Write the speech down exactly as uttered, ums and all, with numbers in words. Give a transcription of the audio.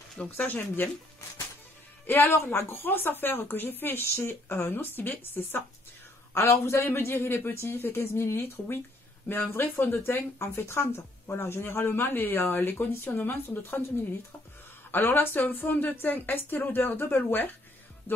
Donc ça, j'aime bien. Et alors, la grosse affaire que j'ai fait chez euh, Nocibé, c'est ça. Alors, vous allez me dire, il est petit, il fait quinze millilitres, oui. Mais un vrai fond de teint en fait trente. Voilà, généralement, les, euh, les conditionnements sont de trente millilitres. Alors là, c'est un fond de teint Estée Lauder Double Wear.